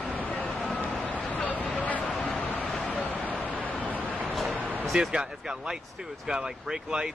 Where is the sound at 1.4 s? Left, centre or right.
Left.